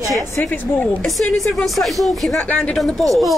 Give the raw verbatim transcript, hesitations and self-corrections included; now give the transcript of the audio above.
It, see if it's warm. As soon as everyone started walking, that landed on the board.